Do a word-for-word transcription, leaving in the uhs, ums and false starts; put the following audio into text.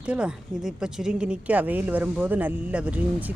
இது இப்போ சுருங்கி நிற்க, வெயில் வரும்போது நல்லா விரிஞ்சு.